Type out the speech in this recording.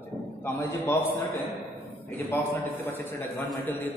তো আমরা এই যে বক্স নাটে, এই যে বক্স নাট দেখতে পাচ্ছি, সেটা গান মেটাল দিয়ে।